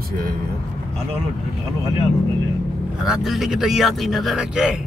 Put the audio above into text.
هلو هلو هلو هليا هلو هليا. دل کي ته اها ٿي نظر اچي.